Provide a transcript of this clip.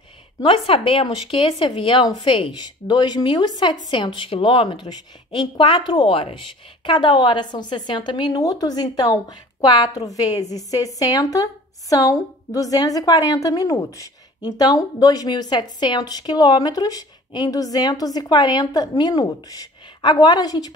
Nós sabemos que esse avião fez 2.700 quilômetros em 4 horas. Cada hora são 60 minutos, então 4 vezes 60 são 240 minutos. Então, 2.700 quilômetros em 240 minutos. Agora, a gente